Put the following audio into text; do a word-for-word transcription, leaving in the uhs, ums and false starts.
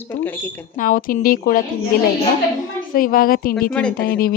ನಾವು ತಿಂಡಿ ಕೂಡ ತಿಂದಿಲ್ಲ ಇನ್ನು. ಸೊ ಇವಾಗ ತಿಂಡಿ ತಿಂತಾ ಇದ್ದೀವಿ.